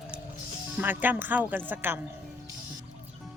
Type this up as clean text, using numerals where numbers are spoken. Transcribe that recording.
มาจ้ำข้าวกั๋นสักกำ